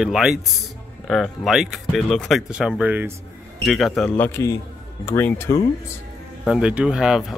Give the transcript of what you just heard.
Lights, or like, they look like the Chambrays. You got the lucky green tubes. And they do have